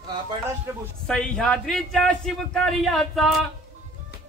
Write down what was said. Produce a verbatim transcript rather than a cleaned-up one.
आपण राष्ट्रभूषण. सह्याद्रीच्या शिवकार्याचा.